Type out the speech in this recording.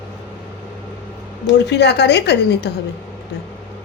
বরফির আকারে কেটে নিতে হবে এটা।